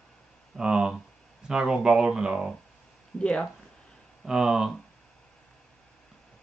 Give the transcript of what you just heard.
It's not going to bother them at all. Yeah.